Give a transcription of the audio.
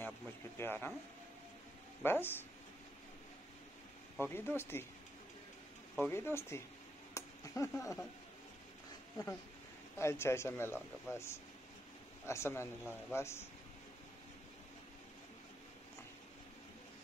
अब मुझ पे प्यार। हाँ बस हो गई दोस्ती, हो गई दोस्ती। अच्छा अच्छा मैं लाऊंगा बस, ऐसा मैंने लाया बस।